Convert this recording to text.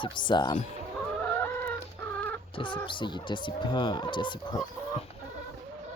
73 74 75 76.